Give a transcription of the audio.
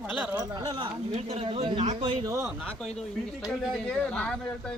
ಅಲ್ಲ, ನೀವು ಹೇಳ್ತಿರೋದು ಈಗ 4-5 4-5 ಹಿಂಗೆ straight ಇದೆ ಫಿಸಿಕಲ್ ಆಗಿ ಅಂತೀರಲ್ಲ. ನಾನು ಹೇಳ್ತಾ.